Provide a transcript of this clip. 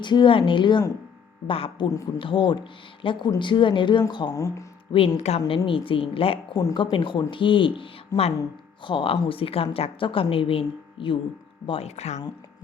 เชื่อในเรื่องบาปบุญคุณโทษ และคุณเชื่อในเรื่องของเวรกรรมนั้นมีจริง และคุณก็เป็นคนที่หมั่นขออโหสิกรรมจากเจ้ากรรมนายเวรอยู่บ่อยครั้ง